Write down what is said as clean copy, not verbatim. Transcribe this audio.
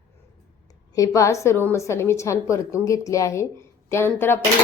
हे पहा, सर्व मसाले मी छान परतून घेतले आहे. त्यानंतर आपण